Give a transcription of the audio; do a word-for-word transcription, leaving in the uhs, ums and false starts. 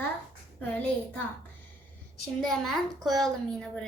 Böyle iyi, tamam. Şimdi hemen koyalım yine buraya.